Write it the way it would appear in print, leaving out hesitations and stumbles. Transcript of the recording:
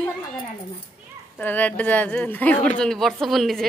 Red ଜାହାଜ ନାଇଁ କରୁଛନ୍ତି ବର୍ଷ ପୂର୍ଣ୍ଣି ଯେ।